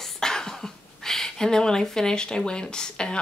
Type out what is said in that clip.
And then when I finished, I went